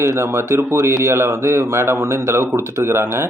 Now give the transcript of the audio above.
நம்ம திருப்பூர் ஏரியாவில் வந்து மேடம் ஒன்று இந்த அளவுக்கு கொடுத்துட்ருக்குறாங்க.